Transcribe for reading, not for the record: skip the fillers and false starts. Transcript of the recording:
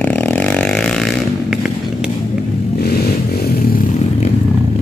(no speech)